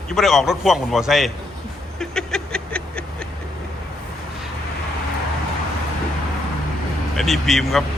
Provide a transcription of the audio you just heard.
ยังไม่ได้ออกรถพ่วงคุณบอไซ อันนี้บีมครับ